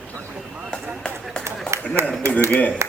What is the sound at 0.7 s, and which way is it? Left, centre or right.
Run, centre.